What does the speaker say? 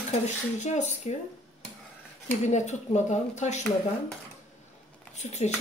Karıştıracağız ki dibine tutmadan, taşmadan süt reçeli.